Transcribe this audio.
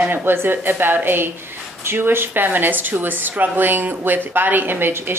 And it was about a Jewish feminist who was struggling with body image issues.